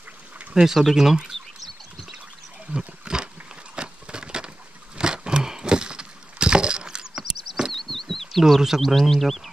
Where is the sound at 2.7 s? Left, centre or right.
Centre.